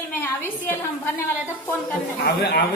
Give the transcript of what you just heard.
में है, अभी सीएल हम भरने वाले थे, फोन करने। आवे।